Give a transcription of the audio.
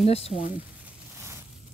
This one.